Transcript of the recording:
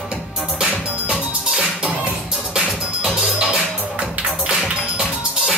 (no speech)